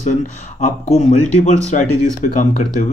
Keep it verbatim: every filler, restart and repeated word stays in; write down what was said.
आपको multiple strategies पे काम करते हुए।